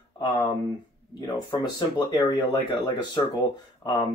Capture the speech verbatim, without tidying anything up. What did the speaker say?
Um, you know, from a simple area like a, like a circle. Um,